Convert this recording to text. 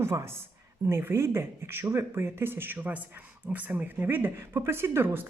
У вас не вийде, якщо ви боїтеся, що у вас в самих не вийде, попросіть дорослих.